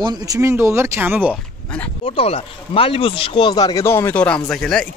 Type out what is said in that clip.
13 ming dollar kami bor. Mana o'rtoqlar, Malibu ishqibozlariga davom etaveramiz akalar.